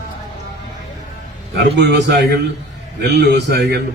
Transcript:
கரும்பு விவசாயிகள், நெல் விவசாயிகள்.